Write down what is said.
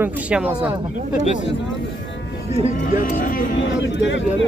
Pishgan bo'lsa.